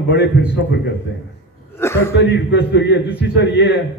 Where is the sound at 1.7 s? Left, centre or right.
Centre.